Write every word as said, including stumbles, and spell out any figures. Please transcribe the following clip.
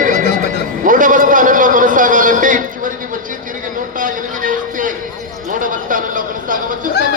మూడవ స్థానంలో కొనసాగాలంటే చివరికి వచ్చి తిరిగి నూట ఎనిమిది వస్తే మూడవ స్థానంలో కొనసాగవచ్చు.